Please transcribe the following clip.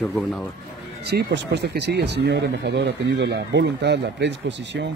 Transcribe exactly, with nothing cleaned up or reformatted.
Señor gobernador. Sí, por supuesto que sí. El señor embajador ha tenido la voluntad, la predisposición.